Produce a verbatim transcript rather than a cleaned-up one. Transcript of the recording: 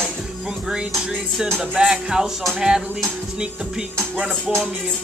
From Green Tree to the back house on Hadley. Sneak the peek, run up on me if